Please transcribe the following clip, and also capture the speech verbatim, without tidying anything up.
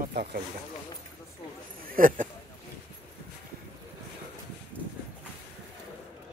Takıldı.